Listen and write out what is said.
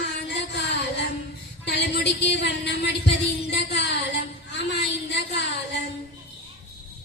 அந்த காலம். தலைமுடிக்கு வண்ணம் அடிப்பது இந்த காலம். ஆமா, இந்த காலம்.